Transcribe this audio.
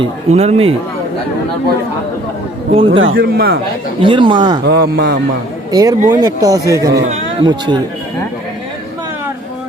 উনার মেয়ে কোনটা? মা। ইয়ের মা। হ্যাঁ, মা মা। এর বোন একটা আছে এখানে মুছে।